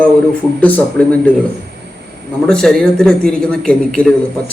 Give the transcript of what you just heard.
ഒരു ഫുഡ് സപ്ലിമെൻറ്റുകൾ, നമ്മുടെ ശരീരത്തിലെത്തിയിരിക്കുന്ന കെമിക്കലുകൾ,